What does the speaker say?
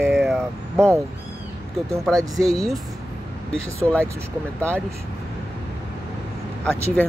Bom, o que eu tenho para dizer é isso. Deixa seu like, seus comentários. Ative as